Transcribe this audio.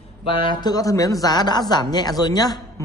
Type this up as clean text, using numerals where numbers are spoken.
Và thưa các thân mến, giá đã giảm nhẹ rồi nhá.